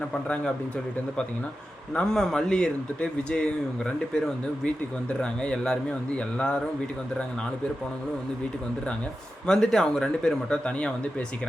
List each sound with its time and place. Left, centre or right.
0.1 s speech: centre
2.0 s speech: centre
9.5 s speech: centre